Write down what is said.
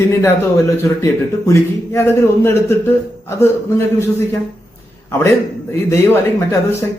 ടിന്നിന്റെ അകത്ത് വല്ല ചുരുട്ടിയിട്ടിട്ട് കുലുക്കി ഏതെങ്കിലും ഒന്നെടുത്തിട്ട് അത് നിങ്ങൾക്ക് വിശ്വസിക്കാം. അവിടെ ഈ ദൈവം അല്ലെങ്കിൽ മറ്റു.